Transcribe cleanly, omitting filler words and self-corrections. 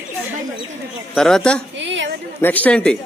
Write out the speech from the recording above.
తర్వాత నెక్స్ట్ ఏంటి?